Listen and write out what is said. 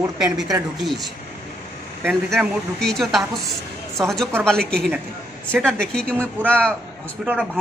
Mood pain ଭିତରେ ଢୁକି ଯାଇଛେ, pain ଭିତରେ ମୁଡ୍ ଢୁକି ଯାଇଛେ ଆଉ ତାହାକୁ ସହଯୋଗ କରବାର୍ ଲାଗି କେହି ନଥାଏ। ସେଟା ଦେଖିକି ମୁଇଁ ପୁରା ହସ୍ପିଟାଲର।